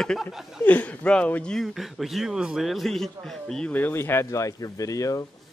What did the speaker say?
Bro, when you literally had like your video.